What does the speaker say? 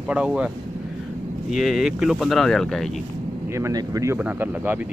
पड़ा हुआ है। ये 1 किलो 15 रियाल का है जी। ये मैंने एक वीडियो बनाकर लगा भी दी।